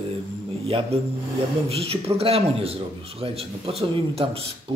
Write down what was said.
Ja bym w życiu programu nie zrobił. Słuchajcie, no po co wy mi tam z pół